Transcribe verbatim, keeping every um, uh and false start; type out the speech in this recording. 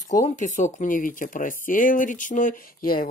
Песок мне Витя просеял речной, я его